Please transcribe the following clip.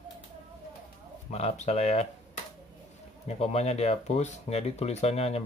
Maaf salah ya. Ini komanya dihapus, jadi tulisannya hanya.